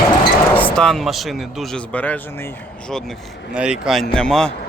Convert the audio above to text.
Стан машини дуже збережений, жодних нарікань нема.